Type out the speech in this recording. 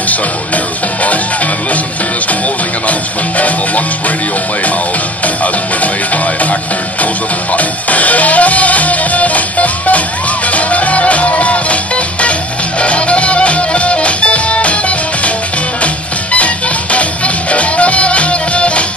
Several years with us and listen to this closing announcement from the Lux Radio Playhouse as it was made by actor Joseph Cotten.